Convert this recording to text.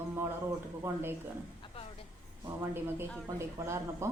ഉമ്മോളെ റോട്ടിൽ കൊണ്ടുപോയിക്കാണ്. വണ്ടിമ്മ കയറ്റി കൊണ്ടുപോയിക്കോളാ പറഞ്ഞപ്പോൾ.